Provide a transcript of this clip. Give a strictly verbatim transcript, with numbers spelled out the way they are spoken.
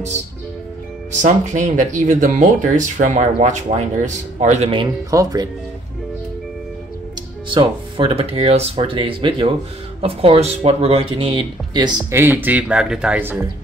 Some claim that even the motors from our watch winders are the main culprit. So for the materials for today's video, of course, what we're going to need is a demagnetizer.